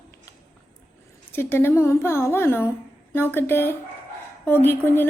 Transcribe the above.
ചിറ്റന്റെ മോൻ പാവാണോ? നോക്കട്ടെ. ഓഗി കുഞ്ഞിനെ.